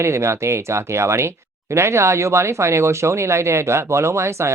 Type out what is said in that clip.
လေသမျှသည်းကြားခဲ့ရပါတယ်။ United ဟာယူရိုပါလိဖိုင်နယ်ကိုရှုံးနေလိုက်တဲ့အတွက်ဘောလုံးပိုင်းဆိုင်